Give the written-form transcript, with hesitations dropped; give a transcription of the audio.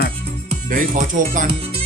เดี๋ยวขอโชว์การ